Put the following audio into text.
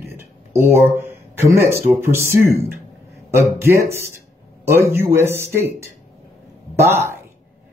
Or commenced or pursued against a U.S. state by